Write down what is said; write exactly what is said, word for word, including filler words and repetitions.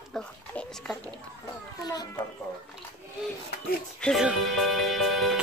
Tuh, eh, sekarang. Bentar toh.